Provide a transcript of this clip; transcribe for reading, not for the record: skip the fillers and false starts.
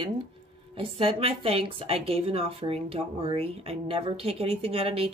I said my thanks. I gave an offering. Don't worry. I never take anything out of nature.